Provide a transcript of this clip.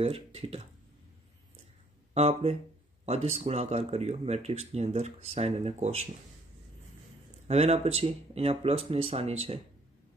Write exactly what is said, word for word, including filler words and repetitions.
Theta. આ આપણે અદિશ ગુણાકાર કર્યો મેટ્રિક્સની અંદર સાઇન અને કોસનો. હવે એના પછી અહીંયા પ્લસ નિશાની છે.